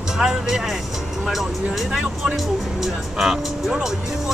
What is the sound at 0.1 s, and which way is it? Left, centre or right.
Speech, centre.